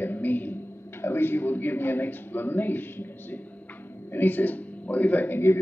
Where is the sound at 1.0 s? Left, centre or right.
Left.